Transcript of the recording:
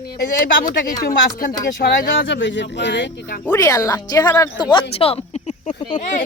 এই যে এই বাবুটাকে একটু মাঝখান থেকে সরাই দেওয়া যাবে যে এরে। উরে আল্লাহ, চেহারার তো অচ্ছম।